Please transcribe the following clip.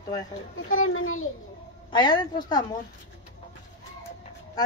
Esta es la hermana Lilian. Allá adentro está, amor.